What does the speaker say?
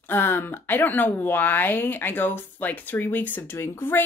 I don't know why I go like 3 weeks of doing great.